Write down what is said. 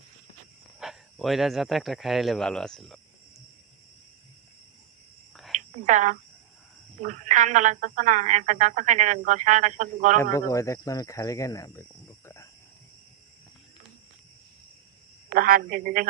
ওইটা যাতে একটা খাইলে ভালো আছিল। যা, ঠান্ডা লাগতেছে না, একটা জাতা খাইলে সারাটা শরীর গরম হয়ে যাবে। বোকা, ওই দেখলাম আমি খালি গাই না বোকা। হাত দিয়ে।